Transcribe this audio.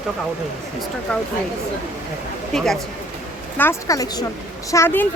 Stock out হয়ে গেছে। Stock out হয়ে গেছে। ঠিক আছে, লাস্ট কালেকশন স্বাধীন।